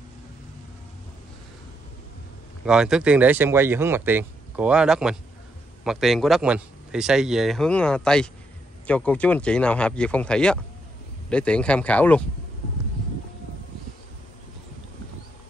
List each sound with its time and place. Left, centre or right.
2.6 s speech: centre